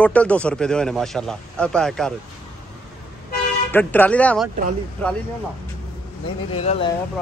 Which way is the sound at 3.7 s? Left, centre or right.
Centre.